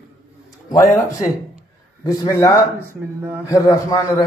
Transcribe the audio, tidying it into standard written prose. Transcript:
وایي رب سي بسم الله بسم الله الرحمن.